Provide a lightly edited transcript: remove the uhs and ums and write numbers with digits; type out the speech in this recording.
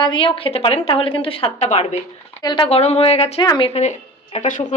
দিয়েও খেতে পারেন, তাহলে কিন্তু স্বাদটা বাড়বে। তেলটা গরম হয়ে গেছে, আমি এখানে একটা শুকনো